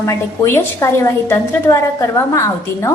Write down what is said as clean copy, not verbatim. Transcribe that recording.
માટે કોઈ જ કાર્યવાહી તંત્ર દ્વારા કરવામાં આવતી ન.